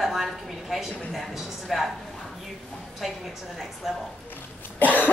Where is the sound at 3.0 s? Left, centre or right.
Centre.